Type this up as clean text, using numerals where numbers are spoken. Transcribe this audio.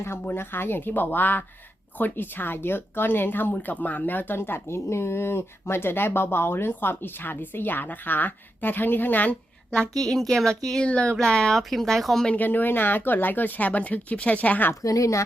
ทำบุญนะคะ อย่างที่บอกว่าคนอิจฉาเยอะก็เน้นทำบุญกับหมาแมวจรจัดนิดนึง มันจะได้เบาๆเรื่องความอิจฉาริษยานะคะ แต่ทั้งนี้ทั้งนั้น Lucky in Game Lucky in Love แล้วพิมพ์ใต้คอมเมนต์กันด้วยนะ กดไลค์กดแชร์บันทึกคลิปแชร์แชร์หาเพื่อนด้วยนะ